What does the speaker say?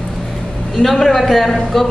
El nombre va a quedar.